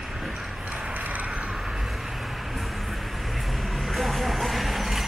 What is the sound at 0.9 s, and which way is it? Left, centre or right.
Horse, right.